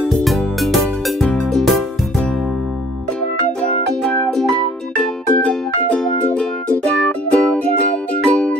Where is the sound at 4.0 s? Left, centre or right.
Left.